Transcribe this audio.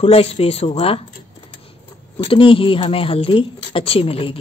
खुला स्पेस होगा उतनी ही हमें हल्दी अच्छी मिलेगी।